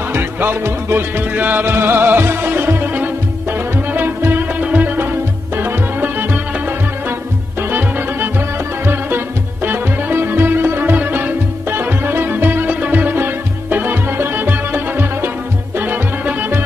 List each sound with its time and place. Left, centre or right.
0.1 s music: right
1.3 s music: right
9.7 s music: right